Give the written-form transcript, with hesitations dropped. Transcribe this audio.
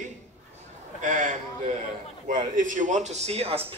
And well, if you want to see us.